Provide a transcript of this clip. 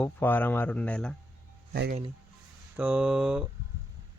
फवारा मारून राहिला आहे का नाही तो.